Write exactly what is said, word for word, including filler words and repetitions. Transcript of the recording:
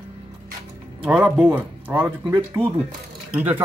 Hora boa, hora de comer tudo. Não deixar.